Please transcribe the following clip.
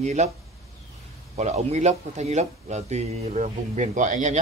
Inox, gọi là ống inox, thanh inox là tùy vùng miền gọi anh em nhé.